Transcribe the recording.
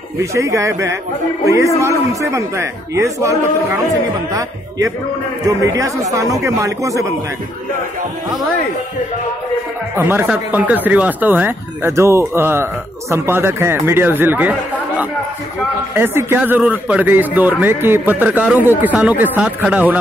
विषय ही गायब है, तो ये सवाल उनसे बनता है, ये सवाल पत्रकारों से नहीं बनता, ये जो मीडिया संस्थानों के मालिकों से बनता है। हमारे साथ पंकज श्रीवास्तव हैं जो संपादक हैं मीडिया विजिल के। ऐसी क्या जरूरत पड़ गई इस दौर में कि पत्रकारों को किसानों के साथ खड़ा होना?